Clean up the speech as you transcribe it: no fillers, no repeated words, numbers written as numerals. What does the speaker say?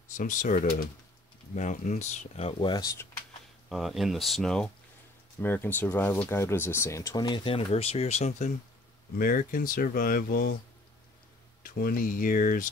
Some sort of mountains out west in the snow. American Survival Guide, what is this saying? 20th anniversary or something? American Survival 20 years.